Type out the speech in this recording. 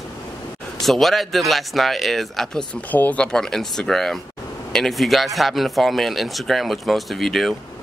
So what I did last night is I put some polls up on Instagram. And if you guys happen to follow me on Instagram, which most of you do,